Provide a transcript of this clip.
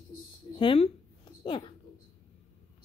Him? Yeah.